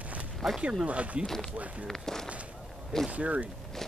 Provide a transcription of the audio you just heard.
I can't remember how deep this lake is. Hey Siri.